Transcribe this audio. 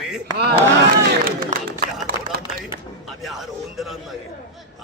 आमची हार होणार नाही, आम्ही हार होऊन देणार नाही.